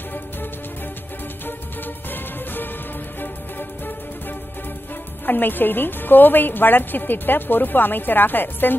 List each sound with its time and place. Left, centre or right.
2.0 s music: left
5.2 s a woman's voice: left